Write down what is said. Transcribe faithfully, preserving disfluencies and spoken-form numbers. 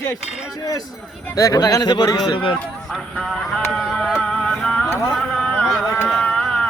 একটা টাকা নিচে পড়ে গেছে।